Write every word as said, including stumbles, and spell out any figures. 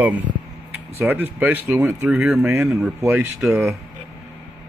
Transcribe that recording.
Um, so I just basically went through here, man, and replaced uh,